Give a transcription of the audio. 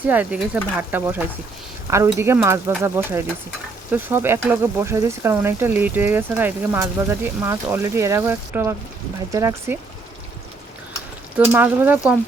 আর এদিকে এসে ভাতটা বসাইছি, আর ওইদিকে মাছ ভাজা বসাই দিছি। তো সব একলগে বসাই দিছি, কারণ অনেকটা লেট হয়ে গেছে। আর এদিকে মাছ ভাজাটি, মাছ অলরেডি এর আগেও একটা ভাজা রাখছি। তো মাছ ভাজা কমপ্লিট।